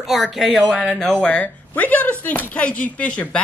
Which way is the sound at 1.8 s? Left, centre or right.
Left.